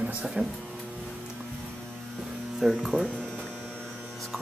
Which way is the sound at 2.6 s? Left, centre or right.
Centre.